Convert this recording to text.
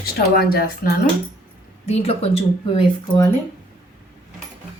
Stove on చేస్తున్నాను. దీంట్లో కొంచెం ఉప్పు వేసుకోవాలి.